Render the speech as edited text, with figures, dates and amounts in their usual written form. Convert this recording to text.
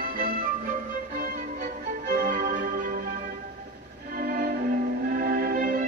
(no speech)